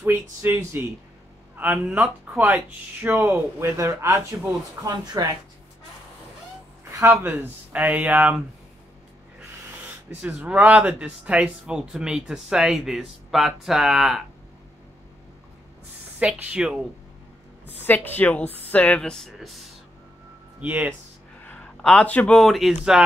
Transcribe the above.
Sweet Susie, I'm not quite sure whether Archibald's contract covers a, this is rather distasteful to me to say this, but sexual services. Yes. Archibald is